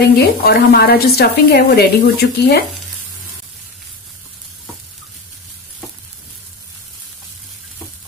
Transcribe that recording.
और हमारा जो स्टफिंग है वो रेडी हो चुकी है।